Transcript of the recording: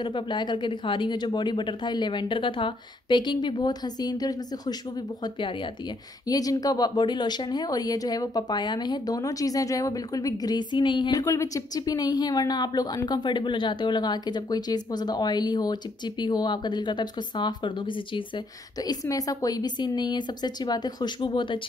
पे अप्लाई करके दिखा रही हूँ। जो बॉडी बटर था ये लेवेंडर का था, पैकिंग भी बहुत हसीन थी और इसमें से खुशबू भी बहुत प्यारी आती है। ये जिनका बॉडी लोशन है और ये जो है वो पपाया में है। दोनों चीज़ें जो है वो बिल्कुल भी ग्रीसी नहीं है, बिल्कुल भी चिपचिपी नहीं है, वरना आप लोग अनकंफर्टेबल हो जाते हो लगा के। जब कोई चीज़ बहुत ज़्यादा ऑयली हो, चिपचिपी हो, आपका दिल करता है इसको साफ़ कर दूँ किसी चीज़ से, तो इसमें ऐसा कोई भी सीन नहीं है। सबसे अच्छी बात है खुशबू बहुत अच्छी।